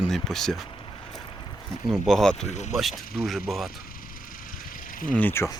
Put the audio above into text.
Посів. Ну, багато його, бачите, дуже багато. Ну, нічого.